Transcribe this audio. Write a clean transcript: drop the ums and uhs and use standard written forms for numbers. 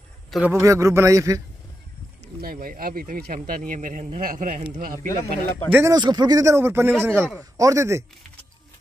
तो गप्पू भैया ग्रुप बनाइए फिर। नहीं भाई, अब इतनी क्षमता नहीं है मेरे अंदर, आप रहने दो, आप ही लोग बनाओ। दे देना उसको, फुल्की दे देना ऊपर पन्नी में से निकाल और दे दे।